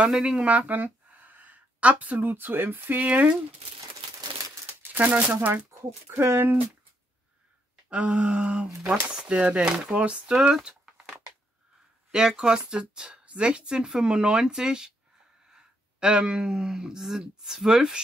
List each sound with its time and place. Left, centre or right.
0.1 s speech: centre
0.5 s a sound: right
2.3 s speech: right
4.9 s speech: right
5.8 s speech: right
7.9 s speech: right
12.1 s speech: centre